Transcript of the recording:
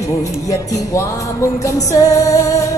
每一天掛滿感傷。